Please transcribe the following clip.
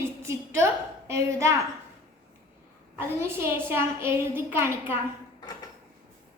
തിരിച്ചിട്ടും എഴുതാം. അതിനുശേഷം എഴുതി കാണിക്കാം.